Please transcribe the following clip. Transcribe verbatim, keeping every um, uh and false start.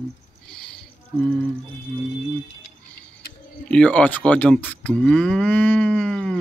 ये आज का जंप।